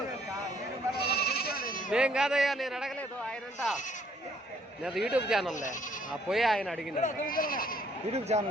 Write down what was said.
నేను కాదయ్యా, నేను అడగలేదు, ఆయనంట. నేను యూట్యూబ్ ఛానల్లే పోయి ఆయన అడిగింది. YouTube channel.